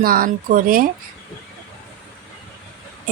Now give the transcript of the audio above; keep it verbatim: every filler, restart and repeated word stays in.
স্নান করে।